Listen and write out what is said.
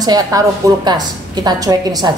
Saya taruh kulkas, kita cuekin saja.